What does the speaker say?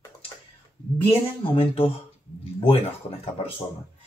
Vienen momentos buenos con esta persona.